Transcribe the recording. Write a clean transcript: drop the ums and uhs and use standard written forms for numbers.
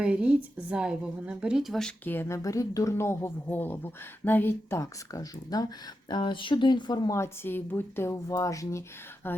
Беріть зайвого, не беріть важке, не беріть дурного в голову, навіть так скажу. Да? Щодо інформації, будьте уважні.